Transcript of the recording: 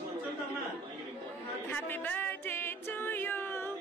Happy birthday to you.